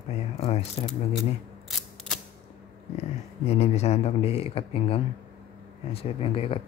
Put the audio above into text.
Apa ya? Oh, strap begini. Ya, ini bisa untuk diikat pinggang. Ya, strap yang keikat.